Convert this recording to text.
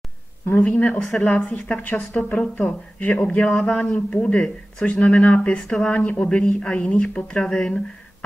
Mluvíme o sedlácích tak často proto, že obděláváním půdy, což znamená pěstování obilí a jiných potravin,